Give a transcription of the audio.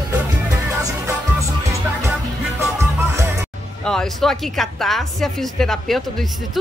Ó, eu estou aqui com a Tássia, fisioterapeuta do Instituto.